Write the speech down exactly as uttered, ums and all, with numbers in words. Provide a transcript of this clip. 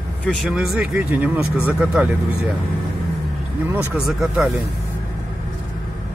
Тещин язык, видите, немножко закатали, друзья. Немножко закатали.